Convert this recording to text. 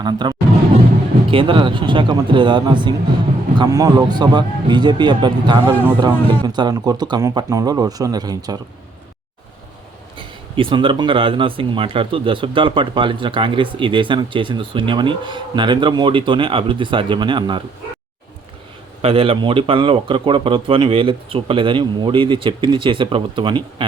అనంతరం కేంద్ర రక్షణ శాఖ మంత్రి రాజ్నాథ్ సింగ్ ఖమ్మం లోక్సభ బీజేపీ అభ్యర్థి తాండ్ర వినోదరావును గెలిపించాలని కోరుతూ ఖమ్మం పట్టణంలో రోడ్ షో నిర్వహించారు. ఈ సందర్భంగా రాజ్నాథ్ సింగ్ మాట్లాడుతూ దశాబ్దాల పాటు పాలించిన కాంగ్రెస్ ఈ దేశానికి చేసింది శూన్యమని, నరేంద్ర మోడీతోనే అభివృద్ధి సాధ్యమని అన్నారు. 10 ఏళ్ల మోడీ పాలనలో ఒక్కరు కూడా ప్రభుత్వాన్ని వేలెత్తి చూపలేదని, మోడీది చెప్పింది చేసే ప్రభుత్వమని.